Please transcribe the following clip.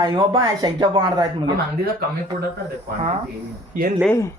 ಇವೊಬ್ಬ ಶಂಕ್ಯೊಬ್ಬ ಮಾಡ್ದ ಆಯ್ತು ಮುಗಿ. ಮಂದಿದ ಕಮ್ಮಿ ಕೊಡತ್ತಾರ ಕ್ವಾಂಟಿಟಿ. ಏನ್ಲೇ?